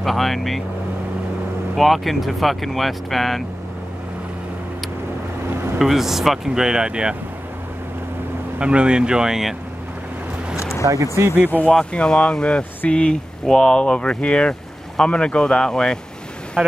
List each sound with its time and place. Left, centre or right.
0.0 s speech: centre
1.8 s speech: centre
5.8 s speech: centre
8.5 s speech: right
10.6 s a sound: left
10.9 s speech: right
11.8 s speech: centre
16.6 s speech: centre